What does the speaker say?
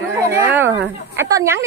ไอ้ต้นหยัง